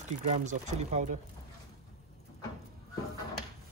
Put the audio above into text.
50 grams of chili powder.